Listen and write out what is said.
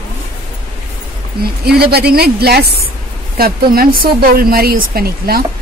இதுல பாத்தீங்கன்னா glass cup ma'am, soup bowl மாதிரி யூஸ் பண்ணிக்கலாம்.